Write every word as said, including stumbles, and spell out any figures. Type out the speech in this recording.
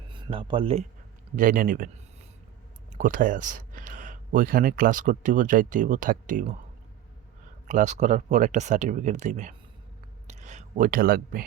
না পারলে যাইনা নেবেন কোথায় আছে। ওইখানে ক্লাস করতে হইব, যাইতে হইব, থাকতে হইব। ক্লাস করার পর একটা সার্টিফিকেট দিবে, ওইটা লাগবে।